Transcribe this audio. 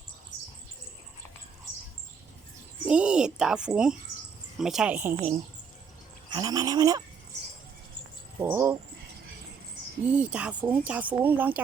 นี่จ่าฝูง ไม่ใช่เฮงเฮง มาแล้วมาแล้วมาแล้ว โห นี่จ่าฝูงจ่าฝูงลองจ่า